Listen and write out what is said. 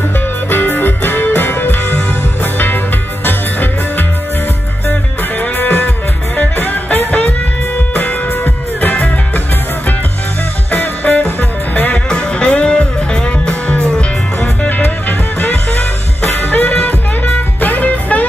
(no speech)